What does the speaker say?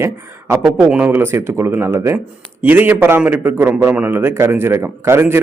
அப்பப்போ உணவுகளை சேர்த்துக்கொள்வது நல்லது. இதய பராமரிப்புக்கு ரொம்ப ரொம்ப நல்லது கருஞ்சீரகம்.